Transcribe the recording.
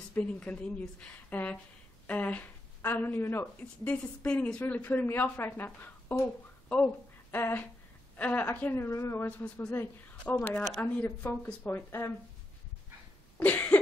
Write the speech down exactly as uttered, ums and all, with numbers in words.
Spinning continues. Uh, uh, I don't even know. It's, this is spinning is really putting me off right now. Oh, oh, uh, uh, I can't even remember what I was supposed to say. Oh my god, I need a focus point. Um.